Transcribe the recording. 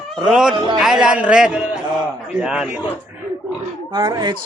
Rhode Island Red. Yan. RH.